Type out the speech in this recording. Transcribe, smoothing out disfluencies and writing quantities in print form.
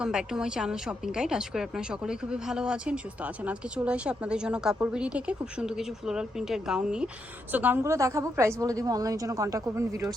Welcome back to my channel Shopping Guide. আশা করি আপনারা সকলেই খুবই ভালো আছেন, সুস্থ আছেন। আজকে চলে আসি আপনাদের জন্য কাপড় বিডি থেকে খুব সুন্দর কিছু ফ্লোরাল প্রিন্টের গাউন নিয়ে। সো গাউনগুলো দেখাবো, প্রাইস বলে দিব। অনলাইনের জন্য কন্ট্যাক্ট করবেন ভিডিওর।